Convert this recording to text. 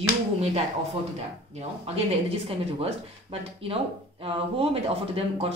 You who made that offer to them, you know. Again, the energies can be reversed, but you know, who made the offer to them got